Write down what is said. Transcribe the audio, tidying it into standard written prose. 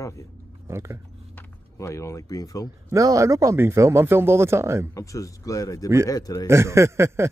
Out here. Okay. Why, you don't like being filmed? No, I have no problem being filmed. I'm filmed all the time. I'm just glad I did my hair today. So.